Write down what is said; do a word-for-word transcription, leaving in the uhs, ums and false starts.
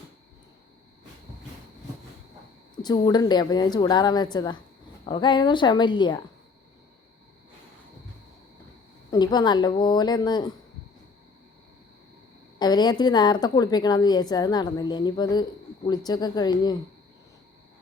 ചൂടുണ്ട്, അപ്പോൾ ഞാൻ ചൂടാറാൻ വെച്ചതാണ്. അവൾക്ക് അതിനൊന്നും ക്ഷമയില്ല. ഇനിയിപ്പോൾ നല്ലപോലെ ഒന്ന് അവരെ ഇത്തിരി നേരത്തെ കുളിപ്പിക്കണമെന്ന് വിചാരിച്ചത്, അത് നടന്നില്ല. ഇനിയിപ്പോൾ അത് കുളിച്ചൊക്കെ കഴിഞ്ഞ്.